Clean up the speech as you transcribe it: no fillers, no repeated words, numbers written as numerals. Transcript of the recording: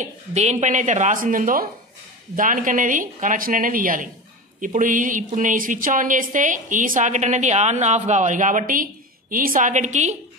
దేనిపైన అయితే రాసింది ఉందో దానికనేది కనెక్షన్ అనేది ఇవ్వాలి. ఇప్పుడు నేను స్విచ్ ఆన్ చేస్తే ఈ సాకెట్ అనేది ఆన్ ఆఫ్ కావాలి కాబట్టి ఈ సాకెట్కి